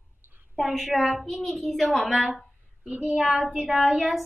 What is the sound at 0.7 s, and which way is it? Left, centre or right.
A woman's voice, centre.